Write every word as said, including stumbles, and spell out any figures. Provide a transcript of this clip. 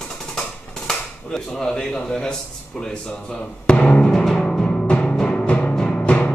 Och det är sån här ridande hästpolisen så här.